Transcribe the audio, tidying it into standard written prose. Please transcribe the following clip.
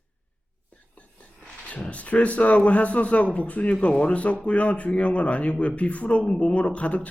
자, 스트레스하고 hassles하고 복수니까 were를 썼고요. 중요한 건 아니고요. Be full of 뭐뭐로 가득.